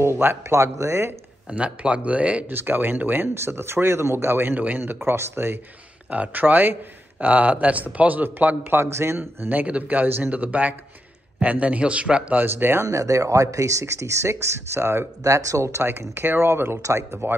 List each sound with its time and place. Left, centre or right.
0.0 s speech: right
1.5 s speech: right
2.5 s speech: right
4.6 s speech: right
6.0 s speech: right
9.5 s speech: right
10.3 s speech: right
12.4 s speech: right
12.8 s speech: right
15.2 s speech: right